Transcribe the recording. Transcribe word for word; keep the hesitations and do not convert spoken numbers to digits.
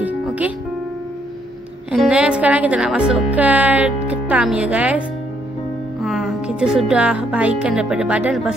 Okay. And then sekarang kita nak masukkan ketam ya guys. Ha, kita sudah bahagikan daripada badan, lepas.